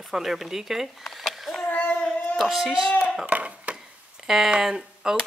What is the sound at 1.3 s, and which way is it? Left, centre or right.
Child singing, centre.